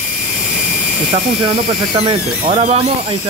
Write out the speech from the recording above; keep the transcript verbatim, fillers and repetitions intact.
Está funcionando perfectamente. Ahora vamos a instalar.